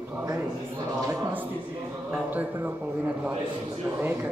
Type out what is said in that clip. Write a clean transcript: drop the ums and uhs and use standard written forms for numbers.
Kulture i istorije umetnosti. To je prva polovina 20. Veka.